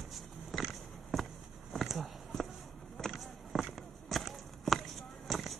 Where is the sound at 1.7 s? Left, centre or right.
Centre.